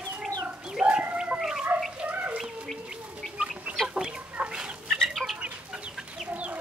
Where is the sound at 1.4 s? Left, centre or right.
Centre.